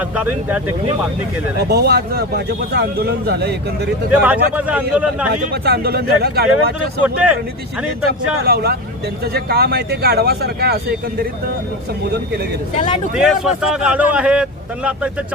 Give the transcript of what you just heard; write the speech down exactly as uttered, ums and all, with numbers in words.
खासदारांनी त्या ठिकाणी मागणी केलेली आहे. भाऊ, आज भाजपचं आंदोलन झालं एकंदरीत. ते भाजपचं आंदोलन नाही. भाजपचं आंदोलन ते झालं, गाढवाच्या देवेंद्र कोटे समोर प्रणिती शिंदेचा आणि त्यांच्या- फोटो लावला, त्यांचं जे काम आहे ते गाढवासारखं आहे असं एकंदरीत संबोधन केलं गेलं. ते स्वतः गाढव आहेत, त्यांना आता इथं.